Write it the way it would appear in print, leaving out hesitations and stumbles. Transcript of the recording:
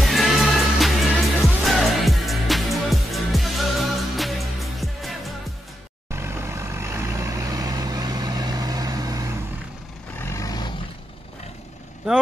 No.